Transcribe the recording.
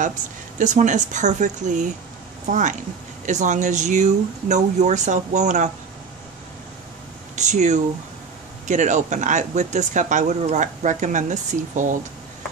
Cups. This one is perfectly fine as long as you know yourself well enough to get it open. With this cup, I would recommend the C-fold.